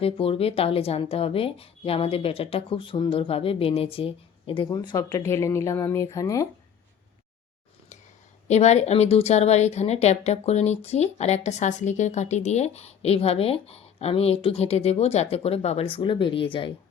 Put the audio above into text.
পড়বে তাহলে জানতে হবে যে আমাদের ব্যাটারটা খুব সুন্দরভাবে বেনেছে। এ দেখুন, সবটা ঢেলে নিলাম আমি এখানে। এবার আমি 2-4 বার এখানে ট্যাপ ট্যাপ করে নিচ্ছি, আর একটা সাসলিকের কাঠি দিয়ে এইভাবে আমি একটু ঘেঁটে দেবো যাতে করে বাবলসগুলো বেরিয়ে যায়।